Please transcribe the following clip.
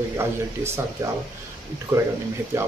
IELTS සංඛ්‍යාව ඉටු කරගැනීමේ හැකියාව.